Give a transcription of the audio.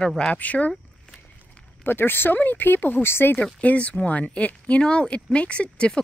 A rapture. But there's so many people who say there is one. It makes it difficult.